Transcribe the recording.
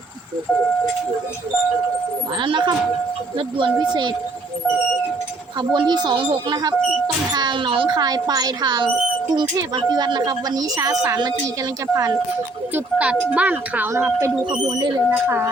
มาแล้วนะครับ รถด่วนพิเศษ ขบวนที่ 26 นะครับ ต้นทางหนองคายปลายทางกรุงเทพอภิวัฒน์นะครับ วันนี้ช้า 3 นาทีกำลังจะผ่านจุดตัดบ้านขาวนะครับ ไปดูขบวนได้เลยนะคะ